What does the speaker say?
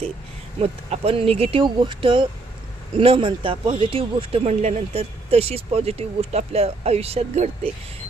मग आपण निगेटिव्ह गोष्ट न म्हणता पॉझिटिव्ह गोष्ट म्हणल्यानंतर तशीच पॉझिटिव्ह गोष्ट आपल्या आयुष्यात घडते.